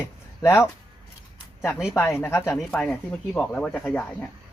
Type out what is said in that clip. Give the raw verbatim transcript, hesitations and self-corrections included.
แล้ว จากนี้ไปนะครับ จากนี้ไปเนี่ยที่เมื่อกี้บอกแล้วว่าจะขยายเนี่ย